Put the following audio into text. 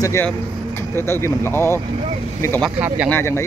សិនជាធ្វើទៅវាមិនល្អ មានកង្វះខាតយ៉ាងណាយ៉ាងណី។